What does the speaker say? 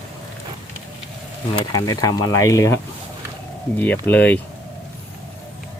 ไม่ทันได้ทำอะไรเลยครับ เหยียบเลย